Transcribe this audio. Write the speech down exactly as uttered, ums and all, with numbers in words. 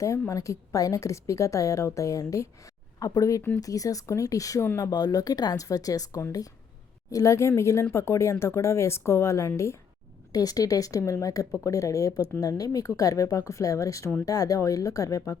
మనకి పైన క్రిస్పీగా తయారవుతాయండి. అప్పుడు వీటిని తీసేసుకుని టిష్యూ ఉన్న బౌల్లోకి ట్రాన్స్ఫర్ చేసుకోండి. ఇలాగే మిగిలిన పకోడీ అంతా కూడా వేసుకోవాలండి. Tasty tasty meal maker pakodi ready అయిపోతుందండి. మీకు కరివేపాకు ఫ్లేవర్ ఇష్టం ఉంటే అదే ఆయిల్లో కరివేపాకు.